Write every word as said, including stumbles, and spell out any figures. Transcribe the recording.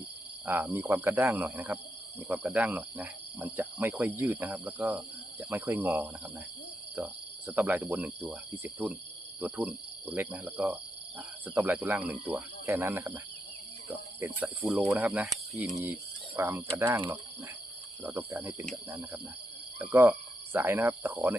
อ่ามีความกระด้างหน่อยนะครับ มีความกระด้างหน่อยนะ มันจะไม่ค่อยยืดนะครับ แล้วก็จะไม่ค่อยงอนะครับนะ ก็ stop line ตัวบนหนึ่งตัวที่เสียบทุ่นตัวทุ่นตัวเล็กนะ แล้วก็ stop line ตัวล่างหนึ่งตัวแค่นั้นนะครับนะ ก็เป็นสาย fluoro นะครับนะ ที่มีความกระด้างหน่อยนะ เราต้องการให้เป็นแบบนั้นนะครับนะ แล้วก็สายนะครับตะขอเนี่ย